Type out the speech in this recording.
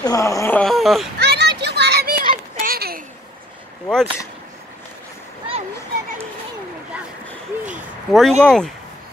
I thought you want to be my friend. What? Where are you going?